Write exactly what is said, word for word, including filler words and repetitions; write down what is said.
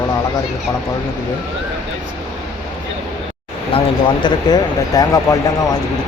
அவ்வளோ அழகாக இருக்குது, பள பளன்னு இருக்குது. நாங்கள் இங்கே வந்ததுக்கு இந்த தேங்காய் பால் தாங்க வாங்கி குடிச்சோம்.